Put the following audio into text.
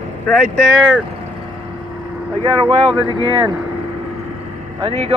Right there. I gotta weld it again. I need to go.